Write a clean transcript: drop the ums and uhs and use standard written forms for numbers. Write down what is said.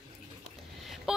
Bom,